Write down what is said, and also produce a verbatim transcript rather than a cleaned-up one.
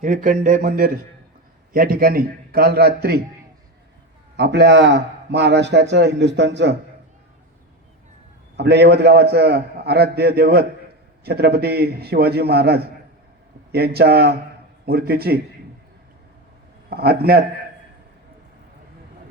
निळकंठे मंदिर या ठिकाणी काल रात्री आपल्या महाराष्ट्राचं, हिंदुस्थानचं, आपल्या यवत गावाचं आराध्य दैवत छत्रपती शिवाजी महाराज यांच्या मूर्तीची अज्ञात.